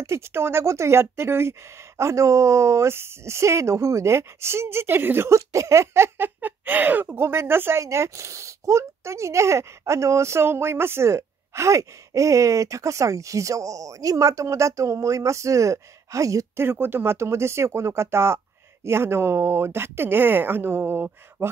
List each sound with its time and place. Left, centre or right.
0.0 s speech: right
7.8 s speech: right
16.5 s speech: right